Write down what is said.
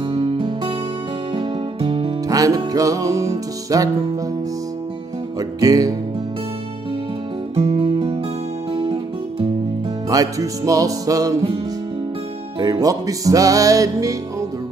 Time had come to sacrifice again. My two small sons, they walked beside me on the